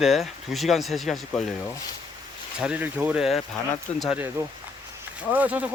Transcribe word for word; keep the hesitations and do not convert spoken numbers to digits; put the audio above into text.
네, 두 시간, 세 시간씩 걸려요. 자리를 겨울에 봐놨던 자리에도 아, 저서.